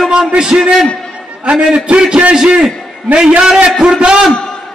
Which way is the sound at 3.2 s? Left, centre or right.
Centre.